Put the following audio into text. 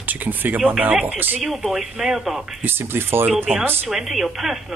To configure my mailbox. To your voice mailbox. You simply follow the prompts. You'll be asked to enter your personal